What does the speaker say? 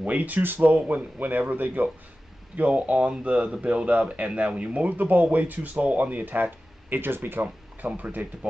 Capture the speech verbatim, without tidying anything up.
Way too slow when whenever they go go on the, the build up, and then when you move the ball way too slow on the attack, it just become, become predictable.